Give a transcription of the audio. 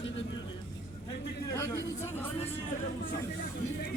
Teknik direktör.